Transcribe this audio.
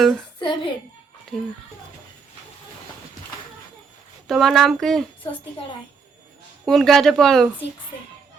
7। ঠিক। তোমার নাম কি? স্বস্তিকা রায়। কোন ক্লাসে পড়ো? 6-এ।